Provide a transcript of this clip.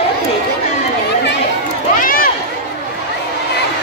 Thì chúng ta nhìn lên đây.